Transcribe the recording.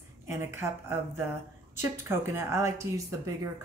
And a cup of the chipped coconut. I like to use the bigger